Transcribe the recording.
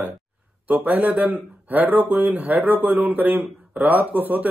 तो पहले दिन हाइड्रोक्विनोन क्रीम रात को सोते।